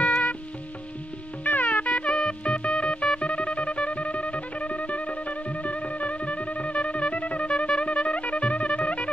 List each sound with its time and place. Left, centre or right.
1.4 s music: left
1.9 s music: left
7.4 s music: left